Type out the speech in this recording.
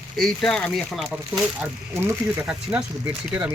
এইটা আমি এখন আপাতত আর অন্য কিছু দেখাচ্ছি না, শুধু বেডশিটের আমি।